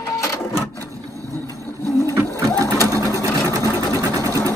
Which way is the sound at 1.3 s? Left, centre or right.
Left.